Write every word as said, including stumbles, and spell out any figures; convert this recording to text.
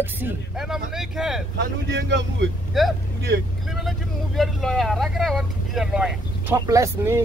And I'm naked. Gane o dieng ka moe? Yeah. O dieng? Ke lebeletse movie ya di-lawyer. I kere I want to be a lawyer. Topless.